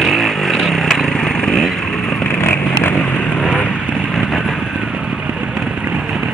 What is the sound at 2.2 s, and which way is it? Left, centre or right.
Vehicle, left.